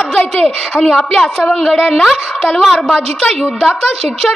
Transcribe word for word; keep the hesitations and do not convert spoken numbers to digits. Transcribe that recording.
जायचे आणि आपल्या सवंगड्यांना तलवारबाजीचा, युद्धाचं शिक्षण.